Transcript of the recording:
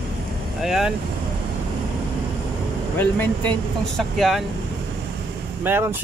Ayan. Well maintained itong sasakyan. Meron.